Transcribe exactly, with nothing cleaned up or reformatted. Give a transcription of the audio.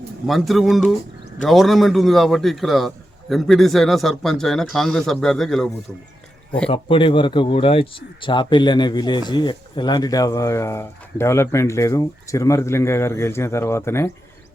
మంత్రి ఉండు, గవర్నమెంట్ ఉంది కాబట్టి ఇక్కడ ఎంపీటీసీ అయినా సర్పంచ్ అయినా కాంగ్రెస్ అభ్యర్థి గెలవబోతుంది. ఒకప్పటి వరకు కూడా చాపెల్లి అనే విలేజ్ ఎలాంటి డెవ- డెవలప్మెంట్ లేదు. చిరుమర్తి లింగయ్య గారు గెలిచిన తర్వాతనే.